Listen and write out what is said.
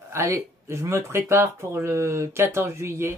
Allez, je me prépare pour le 14 juillet.